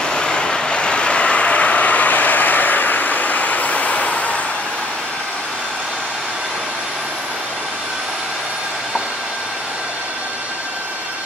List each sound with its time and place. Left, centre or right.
0.0 s vehicle: centre